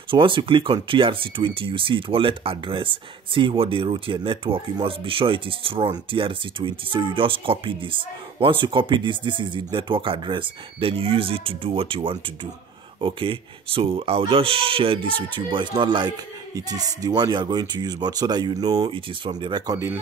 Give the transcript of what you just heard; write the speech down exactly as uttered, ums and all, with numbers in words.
So once you click on T R C twenty, you see it, wallet address. See what they wrote here, network. You must be sure it is Tron T R C twenty. So you just copy this. Once you copy this, this is the network address. Then you use it to do what you want to do. Okay, so I'll just share this with you, but it's not like it is the one you are going to use, but so that you know it is from the recording.